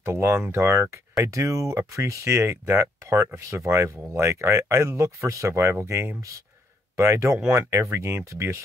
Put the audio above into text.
The Long Dark. I do appreciate that part of survival. Like, I look for survival games, but I don't want every game to be a